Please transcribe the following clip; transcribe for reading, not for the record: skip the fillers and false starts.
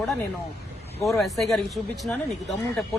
కూడా నేను గౌరవ ఎస్ఐ గారికి చూపించినాను. నీకు దమ్ముంటే.